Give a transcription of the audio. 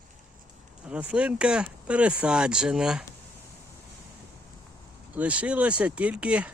Рослинка пересаджена. Лишилося тільки